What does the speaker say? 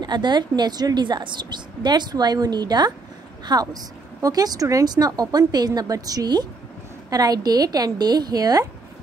Other natural disasters. That's why we need a house. Okay students, now open page number 3. Write date and day here.